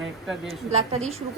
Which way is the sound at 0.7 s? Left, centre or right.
Right.